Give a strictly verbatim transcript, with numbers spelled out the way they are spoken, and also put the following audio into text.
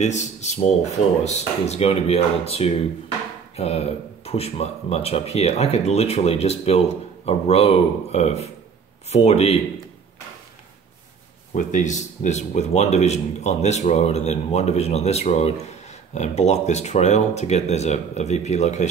This small force is going to be able to uh, push mu much up here. I could literally just build a row of four deep with these, this with one division on this road and then one division on this road, and block this trail to get, there's a, a V P location.